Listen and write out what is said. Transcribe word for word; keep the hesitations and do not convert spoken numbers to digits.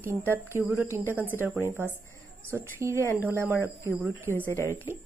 তিনিটাত cube ৰুটত তিনিটা consider কৰিম first. চ' থ্ৰীৰে and হ'লে আমাৰ কিউব ৰুট কি হৈ যায় ডাইৰেক্টলি?